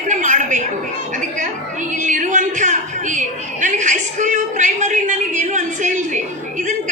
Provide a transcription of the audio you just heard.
ಮಾಡಬೇಕು. ಅದಕ್ಕೆ ಈಗ ಇಲ್ಲಿರುವಂಥ ಈ ನನಗೆ high school, primary ನನಗೇನು ಅನ್ಸೇ ಇಲ್ರಿ. ಇದನ್ನ.